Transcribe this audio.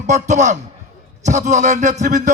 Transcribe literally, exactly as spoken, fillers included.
বর্তমান ছাত্রদলের নেতৃবৃন্দ।